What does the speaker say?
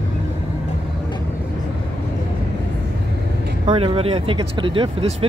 All right, everybody, I think it's going to do it for this video.